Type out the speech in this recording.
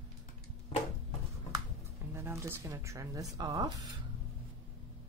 And then I'm just going to trim this off.